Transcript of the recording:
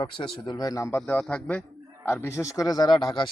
বক্সে শহীদুল ভাই নাম্বার দেওয়া থাকবে। আর বিশেষ করে যারা ঢাকা